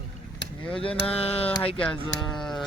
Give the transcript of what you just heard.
नियोजन आहे की आज.